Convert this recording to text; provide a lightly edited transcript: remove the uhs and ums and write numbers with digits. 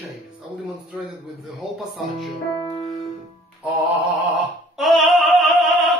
Changes. I will demonstrate it with the whole passaggio. Ah, ah.